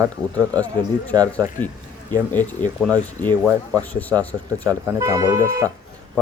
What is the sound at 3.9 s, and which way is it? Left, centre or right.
Speech, centre.